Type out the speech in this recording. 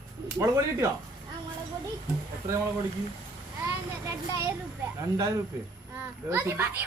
മുളക് പൊടി കിട്ടിയോ? മുളക് പൊടി. എത്ര മുളക് പൊടിക്ക്? 2000 രൂപ. 2000 രൂപ. മതി, മതി.